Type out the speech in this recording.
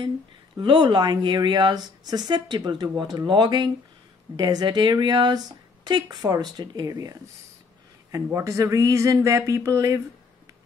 Low-lying areas susceptible to waterlogging, desert areas, thick forested areas. And what is the reason where people live?